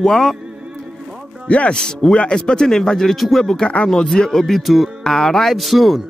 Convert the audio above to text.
Well, yes, we are expecting Evangelist Chukwuebuka Anozie Obi to arrive soon.